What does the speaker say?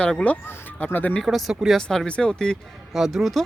চারাগুলো আপনাদের নিকটস্থ কুরিয়ার সার্ভিসে অতি দ্রুত।